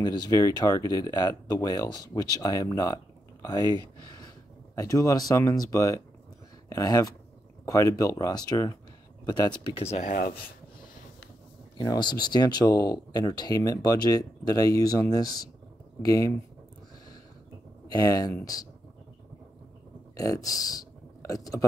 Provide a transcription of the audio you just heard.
That is very targeted at the whales, which I am not. I do a lot of summons, and I have quite a built roster, but that's because I have, you know, a substantial entertainment budget that I use on this game, and but